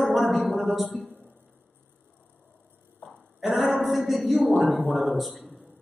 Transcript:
Don't want to be one of those people. And I don't think that you want to be one of those people.